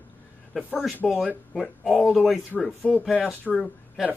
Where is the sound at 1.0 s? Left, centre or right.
Centre.